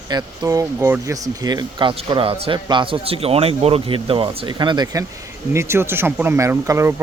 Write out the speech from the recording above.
এত গর্জিয়াস ঘের কাজ করা আছে, প্লাস হচ্ছে কি অনেক বড় ঘের দেওয়া আছে। এখানে দেখেন নিচে হচ্ছে সম্পূর্ণ মেরুন কালারের উপর।